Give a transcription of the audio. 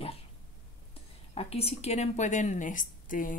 Aquí si quieren pueden